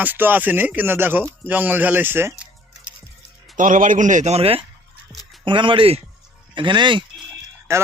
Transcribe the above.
মাছ তো আসেনি, কিন্তু দেখো জঙ্গল ঝাল এসছে। তোমার বাড়ি কোনটে? তোমার কোনখান বাড়ি? এখানেই।